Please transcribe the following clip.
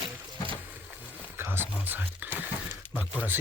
Kazma alsaydım. Bak burası.